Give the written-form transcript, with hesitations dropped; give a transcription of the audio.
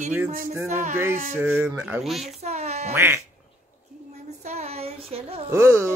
Winston and Grayson. I wish. Massage. Getting my massage. Hello. Oh.